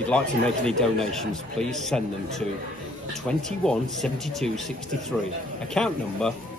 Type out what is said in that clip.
You'd like to make any donations, please send them to 217263, account number.